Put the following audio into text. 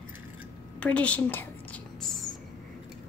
British intelligence.